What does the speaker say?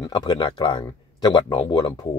อำเภอนากลาง จังหวัดหนองบัวลำพู